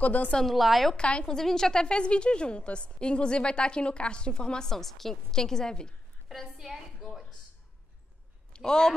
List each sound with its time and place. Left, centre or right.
0.0 s a woman's voice: left
0.5 s a woman's voice: centre
0.9 s a woman's voice: left
1.2 s a woman's voice: centre
4.6 s a woman's voice: centre
6.6 s a woman's voice: centre
8.5 s a woman's voice: centre